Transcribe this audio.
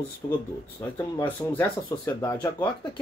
Os produtos. Nós somos essa sociedade agora que daqui